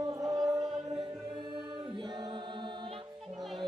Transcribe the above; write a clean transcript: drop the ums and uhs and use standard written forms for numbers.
Hallelujah.